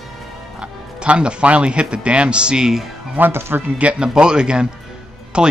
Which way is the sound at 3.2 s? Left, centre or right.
Right.